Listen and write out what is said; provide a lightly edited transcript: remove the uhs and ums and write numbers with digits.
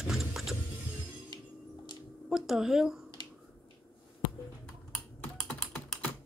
What the hell?